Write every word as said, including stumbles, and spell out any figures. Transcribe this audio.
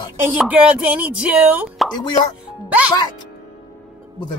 And your girl Danny Jew. And we are back, back with